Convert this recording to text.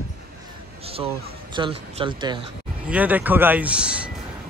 सो चलते हैं। ये देखो गाइस।